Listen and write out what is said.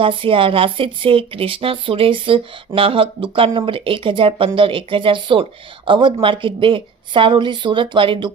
ગાસિયા, રાશિદ શેખ, કૃષ્ણા સુરેશ નાહક, દુકાન number 1015, 1016, Awadh market 2, Saroli, સુરતવાળી.